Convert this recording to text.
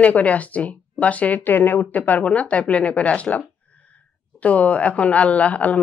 করে আসছি, বাসে ট্রেনে উঠতে পারবো না, তাই প্লেনে করে আসলাম। তো এখন আল্লাহ।